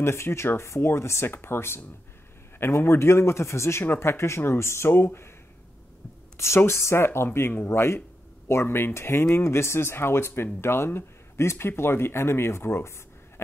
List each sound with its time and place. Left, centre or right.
0.0 s speech: left
3.8 s speech: left
6.3 s speech: left